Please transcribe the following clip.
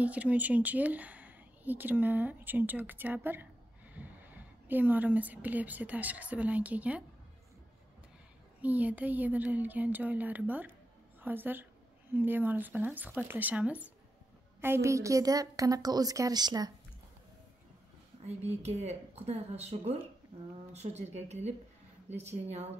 23-yil 23 oktyabr. Bemorimiz epilepsiya tashxisi bilan kelgan. Miyada yemirilgan joylari bor. Hozir bemorimiz bilan suhbatlashamiz. Aybekada qanaqa o'zgarishlar? Айбеке, кудайга шүгүр, ушул жерге келип лечение алып.